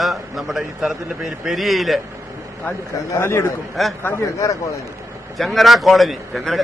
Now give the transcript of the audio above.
നമ്മുടെ ഈ സ്ഥലത്തിന്റെ പേര് പെരിയയിലെ ചെങ്ങര കോളനി.